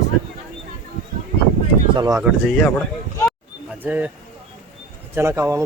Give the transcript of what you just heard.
ચાલો, આગળ જઈએ આપણે. આજે અચાનક આવવાનું.